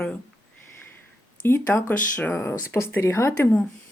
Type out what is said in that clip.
І також спостерігатиму.